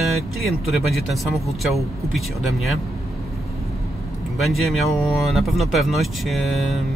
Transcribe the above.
Klient, który będzie ten samochód chciał kupić ode mnie, będzie miał na pewno pewność,